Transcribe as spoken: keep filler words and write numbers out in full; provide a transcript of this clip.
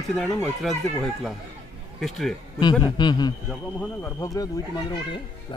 ନାରାୟଣ ମୈତ୍ରାଦିତ୍ୟ କୁହାଯାଇଥିଲା ହିଷ୍ଟ୍ରିରେ, ବୁଝିପାରିଲେ? ଜଗମୋହନ ଗର୍ଭଗୃହ ଦୁଇଟି ମନ୍ଦିର ଗୋଟେ।